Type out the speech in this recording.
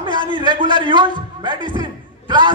यानी regular use medicine class.